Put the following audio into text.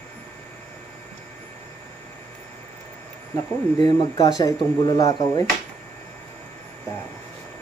Naku, hindi na magkasya itong bulalakaw eh.